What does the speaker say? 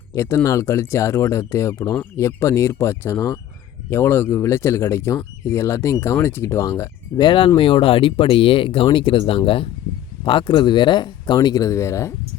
எத்தனை நாள் கழித்து அறுவடை தேவைப்படும், எப்போ நீர் பாய்ச்சணும், எவ்வளோக்கு விளைச்சல் கிடைக்கும், இது எல்லாத்தையும் கவனிச்சுக்கிட்டு வாங்க. வேளாண்மையோட அடிப்படையே கவனிக்கிறது தாங்க. பார்க்குறது வேறு, கவனிக்கிறது வேறு.